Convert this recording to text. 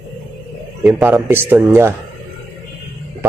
Yung parang piston niya.